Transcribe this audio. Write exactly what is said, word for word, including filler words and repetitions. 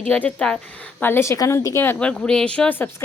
আছে, তা পারলে সেখানের দিকেও একবার ঘুরে এসো। সাবস্ক্রাইব।